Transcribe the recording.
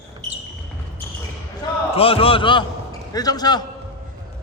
좋아, 좋아, 좋아. 1점 차.